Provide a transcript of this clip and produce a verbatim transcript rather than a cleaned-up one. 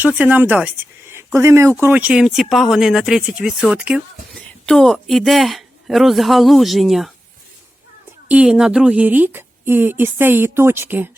Що це нам дасть? Коли ми укорочуємо ці пагони на тридцять відсотків, то йде розгалуження. І на другий рік, і із цієї точки,